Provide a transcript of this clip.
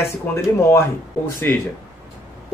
Quando ele morre. Ou seja,